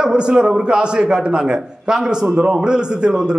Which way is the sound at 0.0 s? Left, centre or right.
Centre.